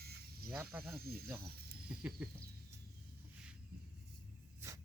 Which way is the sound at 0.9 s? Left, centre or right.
Right.